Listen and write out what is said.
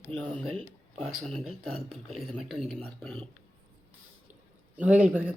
உலோகங்கள், பாஷாணங்கள், தாது பொருட்கள், இதை மட்டும் நீங்கள் மார்க் பண்ணணும். நோய்கள் பிறகு.